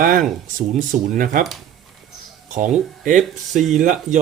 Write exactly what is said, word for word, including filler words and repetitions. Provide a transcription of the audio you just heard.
ล่าง ศูนย์ ศูนย์ นะครับ ของ เอฟ ซี ระย